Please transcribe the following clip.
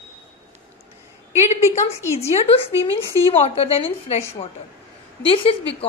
It becomes easier to swim in sea water than in fresh water. This is because